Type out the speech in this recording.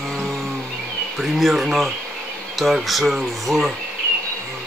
Примерно также в